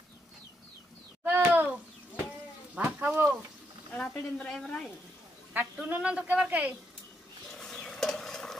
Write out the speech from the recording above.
ভাত খাবো। रात दिन एबराई। काटू नुन तो केबार के।